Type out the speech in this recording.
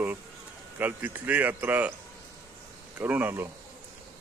काल तिथली यात्रा करून आलो.